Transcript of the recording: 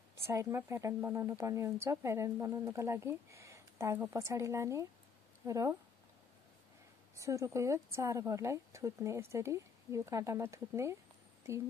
साइडमा प्याटर्न बनाउनु पर्ने हुन्छ। प्याटर्न बनाउनुको लागि धागो पछाडि लाने र सुरुको यो चार घरलाई थुत्ने, यसरी यो काँटामा थुत्ने, 3।